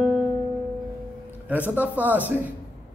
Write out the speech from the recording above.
Essa tá fácil, hein?